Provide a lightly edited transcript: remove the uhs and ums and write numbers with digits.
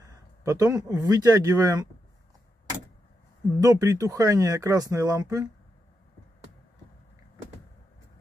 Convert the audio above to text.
Потом вытягиваем до притухания красной лампы.